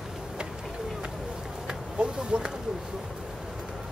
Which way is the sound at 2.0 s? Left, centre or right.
Right.